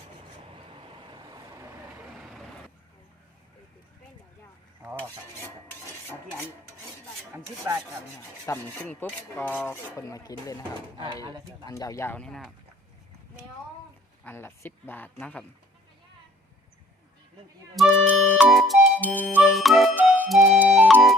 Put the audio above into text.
อ๋อครับครับเอากี่อัน อัน10 บาทครับ ตำซึ่งปุ๊บก็คนมากินเลยนะครับไออันยาวๆนี่นะครับ อันละ10 บาทนะครับ เรื่องกี่